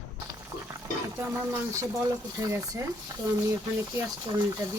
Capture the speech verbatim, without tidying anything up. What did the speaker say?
তো আমার মাংসে বলক উঠে গেছে, তো আমি এখানে পেঁয়াজ ফোড়নটা দিয়ে।